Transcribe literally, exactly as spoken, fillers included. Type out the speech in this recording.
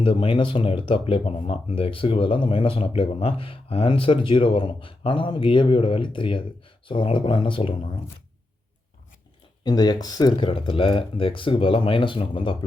இந்த மைனஸ் ஒன்னை எடுத்து அப்ளை பண்ணோம்னா, இந்த எக்ஸுக்கு பதிலாக இந்த minus one apply பண்ணால் ஆன்சர் ஜீரோ வரணும். ஆனால் நமக்கு ஏபியோட வேல்யூ தெரியாது. ஸோ அதனால் இப்போ நான் என்ன சொல்கிறேன்னா, இந்த எக்ஸ் இருக்கிற இடத்துல இந்த எக்ஸுக்கு பதிலாக மைனஸ் ஒன்று கொண்டு வந்து அப்ளை.